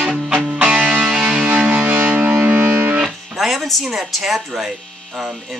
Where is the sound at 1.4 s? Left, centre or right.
Right.